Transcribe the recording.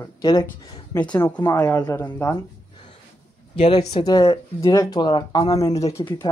Gerek metin okuma ayarlarından, gerekse de direkt olarak ana menüdeki